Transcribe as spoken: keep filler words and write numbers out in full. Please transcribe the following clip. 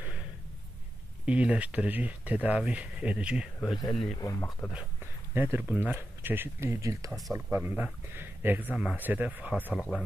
İyileştirici, tedavi edici özelliği olmaktadır. Nedir bunlar? Çeşitli cilt hastalıklarında, egzama, sedef hastalıklarında.